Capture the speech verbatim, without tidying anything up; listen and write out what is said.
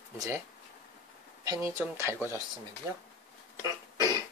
이제 팬이 좀 달궈졌으면요.